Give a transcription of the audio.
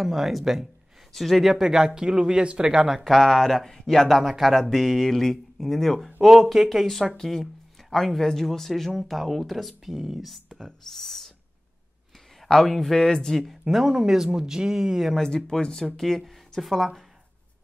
Mais, bem. Você já iria pegar aquilo, ia esfregar na cara, ia dar na cara dele, entendeu? O que que é isso aqui? Ao invés de você juntar outras pistas. Ao invés de, não no mesmo dia, mas depois não sei o quê, você falar,